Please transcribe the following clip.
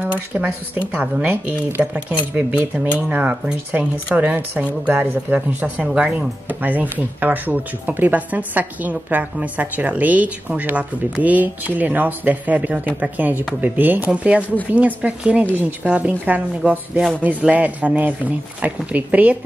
Eu acho que é mais sustentável, né? E dá pra Kennedy beber também quando a gente sai em restaurante, sai em lugares, apesar que a gente tá sem lugar nenhum. Mas enfim, eu acho útil. Comprei bastante saquinho pra começar a tirar leite, congelar pro bebê. Tylenol se der febre, então eu tenho pra Kennedy e pro bebê. Comprei as luvinhas pra Kennedy, gente, pra ela brincar no negócio dela, no sled da neve, né? Aí comprei preta.